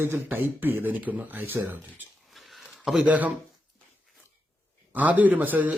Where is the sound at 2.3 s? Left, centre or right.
Centre.